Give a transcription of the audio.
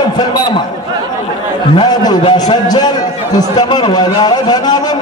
في المرمى. مهدي إذا سجل تستمر، وإذا ردها ناظم.